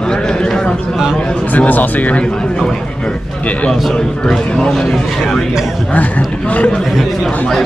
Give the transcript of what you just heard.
Isn't this also your hand? Yeah. Well, so normally 3.